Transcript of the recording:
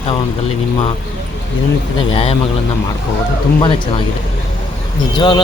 ವಾತಾವರಣದಲ್ಲಿ ನಿಮ್ಮ ದಿನನಿತ್ಯದ ವ್ಯಾಯಾಮಗಳನ್ನು ಮಾಡ್ಕೋಬೋದು. ತುಂಬಾ ಚೆನ್ನಾಗಿದೆ ನಿಜವಾಗ್ಲೂ.